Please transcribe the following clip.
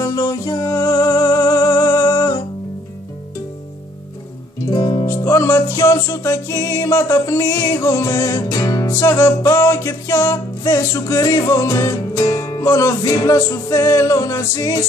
Λόγια. Στον ματιών σου τα κύματα πνίγομαι, σ' αγαπάω και πια δεν σου κρύβομαι. Μόνο δίπλα σου θέλω να ζήσω.